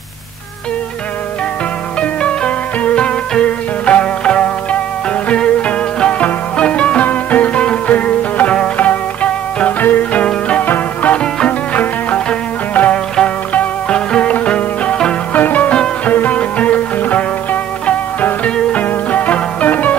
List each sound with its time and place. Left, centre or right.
2.0 s music: centre
15.3 s music: left